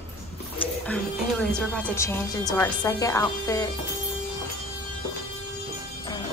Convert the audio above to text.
Anyways, we're about to change into our second outfit.